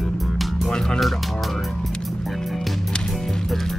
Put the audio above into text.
100R.